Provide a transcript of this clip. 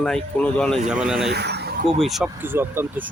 নাই, কোনো ধরনের ঝামেলা নাই, খুবই সব কিছু অত্যন্ত।